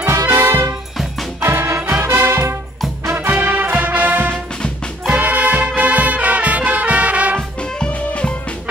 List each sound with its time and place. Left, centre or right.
0.0 s music: right
1.8 s music: right
2.0 s music: right
3.3 s music: right
7.9 s music: left